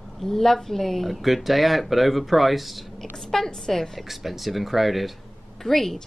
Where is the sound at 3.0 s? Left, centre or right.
Centre.